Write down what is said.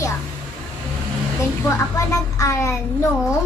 Doon po ako nag-aral noong